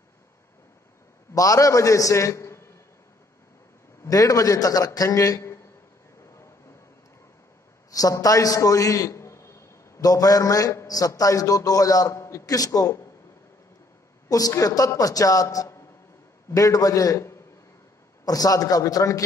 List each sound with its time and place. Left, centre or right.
1.3 s a man's voice: left
4.0 s a man's voice: left
7.9 s a sound: left
10.0 s a man's voice: left
14.3 s a man's voice: left
18.2 s a man's voice: left